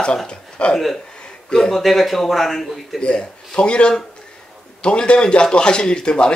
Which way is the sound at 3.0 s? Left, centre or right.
Left.